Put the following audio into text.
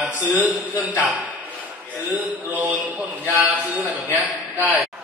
ซื้อเครื่องจักร ซื้อโดรนพ่นยาซื้ออะไรแบบนี้ได้